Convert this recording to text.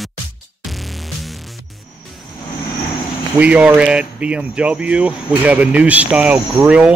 We are at BMW. We have a new style grill.